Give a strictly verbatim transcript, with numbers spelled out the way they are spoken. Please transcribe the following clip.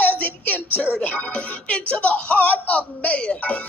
As it entered into the heart of man.